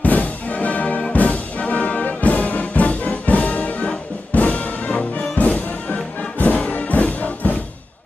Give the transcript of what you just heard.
(no speech)